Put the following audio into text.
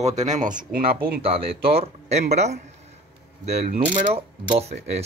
Luego tenemos una punta de Thor hembra del número 12.